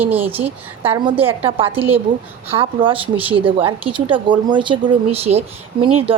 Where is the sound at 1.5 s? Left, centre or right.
Centre.